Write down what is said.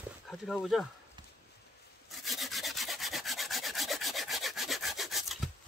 가져가 보자.